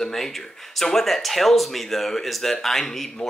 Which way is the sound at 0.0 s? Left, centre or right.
Centre.